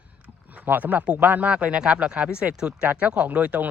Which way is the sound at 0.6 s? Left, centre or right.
Right.